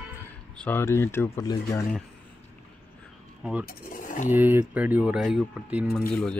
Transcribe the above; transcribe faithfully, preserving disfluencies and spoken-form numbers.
सारी ईंटें ऊपर लेके आनी है। और ये एक पैड़ी और आएगी ऊपर, तीन मंजिल हो जाएगी।